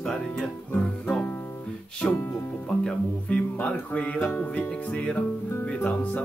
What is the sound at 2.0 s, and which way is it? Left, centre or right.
Speech, centre.